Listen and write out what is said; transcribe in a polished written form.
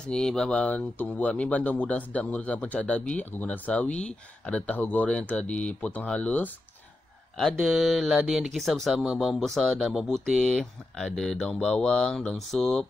Ni bahan-bahan untuk membuat mi bandung mudah sedap menggunakan pencak dabi. Aku guna sawi, ada tahu goreng yang telah dipotong halus. Ada lada yang dikisar bersama bawang besar dan bawang putih. Ada daun bawang, daun sup.